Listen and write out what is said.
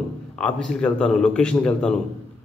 ఆఫీసులకి వెళ్తాను, లొకేషన్కి వెళ్తాను.